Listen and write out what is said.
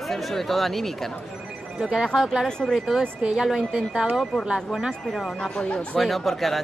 Sobre todo anímica, ¿no? Lo que ha dejado claro sobre todo es que ella lo ha intentado por las buenas, pero no ha podido ser. Bueno, porque.